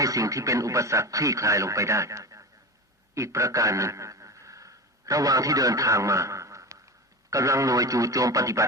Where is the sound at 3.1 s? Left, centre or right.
Right.